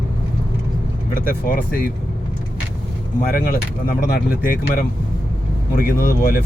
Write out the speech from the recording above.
ഇവിടുത്തെ ഫോറസ്റ്റ് മരങ്ങൾ നമ്മുടെ നാട്ടിൽ തേക്ക് മരം മുറിക്കുന്നത് പോലെ.